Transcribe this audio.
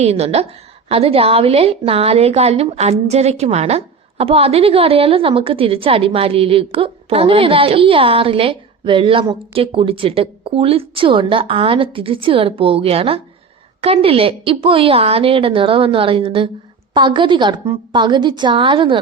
ചെയ്യുന്നുണ്ട്. അത് രാവിലെ 4:15-നും 5:30-ക്കുമാണ്. അപ്പോൾ അതിന് കയറിയാലും നമുക്ക് തിരിച്ച് അടിമാലിയിലേക്ക് പോകാൻ. ഈ ആറിലെ വെള്ളമൊക്കെ കുടിച്ചിട്ട് കുളിച്ചുകൊണ്ട് ആന തിരിച്ചു കയറി പോവുകയാണ്. കണ്ടില്ലേ, ഇപ്പോൾ ഈ ആനയുടെ നിറമെന്ന് പറയുന്നത് പകുതി കറുപ്പും പകുതി ചാര.